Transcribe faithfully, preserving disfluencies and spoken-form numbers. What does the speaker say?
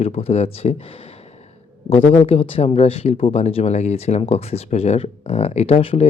বোঝা যাচ্ছে। গতকালকে হচ্ছে আমরা শিল্প বাণিজ্য মেলা গিয়েছিলাম কক্সবাজার। এটা আসলে।